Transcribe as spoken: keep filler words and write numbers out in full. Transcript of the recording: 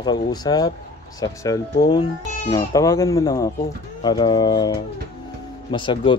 Kausap sa cellphone. No, tawagan mo lang ako para masagot.